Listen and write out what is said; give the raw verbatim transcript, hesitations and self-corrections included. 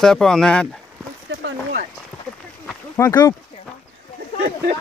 Step on that. Don't step on what? Come on, Coop.